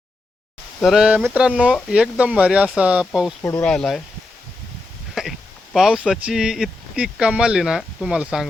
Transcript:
तर मित्रांनो, एकदम भारी असा पाऊस पडू राहिला आहे. पावसाची इतकी कमाल आहे ना, तुम्हाला सांग.